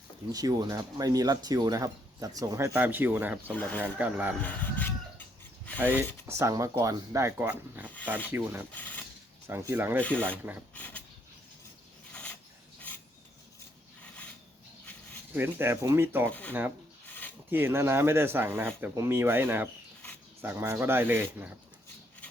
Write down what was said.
ถึงคิวนะครับ ไม่มีรัดคิวนะครับ จัดส่งให้ตามคิวนะครับสำหรับงานก้านลานนะครับ ใครสั่งมาก่อนได้ก่อนนะครับ ตามคิวนะครับ สั่งที่หลังได้ที่หลังนะครับ เว้นแต่ผมมีตอกนะครับ ที่นาๆไม่ได้สั่งนะครับ แต่ผมมีไว้นะครับ สั่งมาก็ได้เลยนะครับ